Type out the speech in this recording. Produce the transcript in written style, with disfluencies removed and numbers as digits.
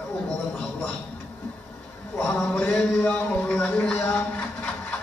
U badan hablaha. Waxaan hambalyeynayaa oo bogaadinayaa.